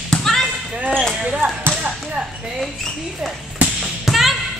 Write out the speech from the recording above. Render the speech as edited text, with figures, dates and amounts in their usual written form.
Good. Get up, get up, get up. Base defense.